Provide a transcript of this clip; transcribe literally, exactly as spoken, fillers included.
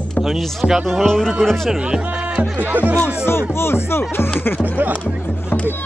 Hlavně, že si říká tu holou ruku dopředu, že? Pusu, pusu!